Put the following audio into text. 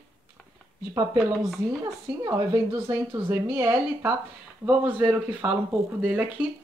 De papelãozinho assim, ó, vem 200 ml, tá? Vamos ver o que fala um pouco dele aqui.